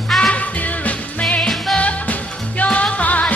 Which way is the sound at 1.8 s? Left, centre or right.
Left.